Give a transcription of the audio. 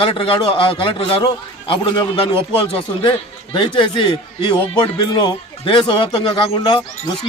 Collector గారు అప్పుడు మేము దాన్ని ఒప్పుకోవాల్సి వస్తుంది. దయచేసి ఈ వక్ఫ్ బోర్డు బిల్లును దేశవ్యాప్తంగా కాకుండా ముస్లిం.